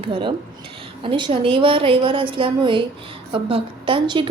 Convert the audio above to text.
घरं. आणि शनिवार रविवार असल्यामुळे भक्तांची.